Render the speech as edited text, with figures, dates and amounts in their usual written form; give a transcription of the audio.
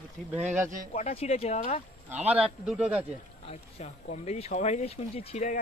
ঠিক ভেঙে গেছে। কটা ছিঁড়েছে দাদা? আমার এক দুটো গেছে। আচ্ছা, কম বেশি সবাই শুনছি ছিঁড়ে।